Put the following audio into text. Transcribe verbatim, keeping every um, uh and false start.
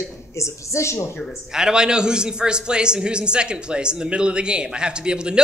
Is a positional heuristic. How do I know who's in first place and who's in second place in the middle of the game? I have to be able to know.